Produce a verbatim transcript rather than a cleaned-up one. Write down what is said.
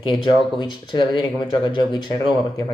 Che Djokovic. C'è da vedere come gioca Djokovic a Roma, perché